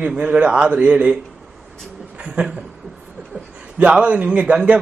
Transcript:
ಮೇಲ್ಗಡೆ ಆದ್ರೆ ಹೇಳಿ. ಯಾವಾಗ ನಿಮಗೆ ಗಂಗೆ.